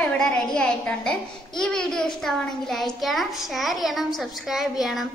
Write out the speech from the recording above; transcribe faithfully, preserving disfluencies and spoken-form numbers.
ഇവിടെ റെഡി ആയിട്ടുണ്ട്. ഈ വീഡിയോ ഇഷ്ടമാണെങ്കിൽ ലൈക്ക് ചെയ്യണം, ഷെയർ ചെയ്യണം, സബ്സ്ക്രൈബ് ചെയ്യണം.